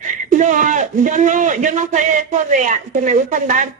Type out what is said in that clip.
No, yo no soy de eso de que me gusta andar.